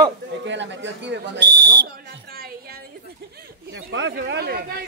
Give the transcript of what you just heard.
Es que la metió aquí, ve, cuando no. La traía, dice. Despacio, dale.